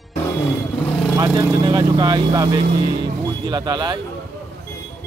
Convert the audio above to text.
Maten nou te nan Radyo Karayib avèk Bourik de Latalay.